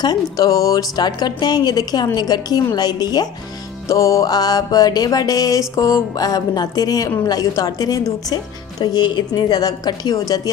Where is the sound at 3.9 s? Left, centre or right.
Left.